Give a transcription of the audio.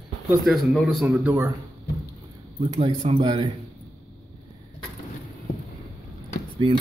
Plus there's a notice on the door. Looks like somebody is being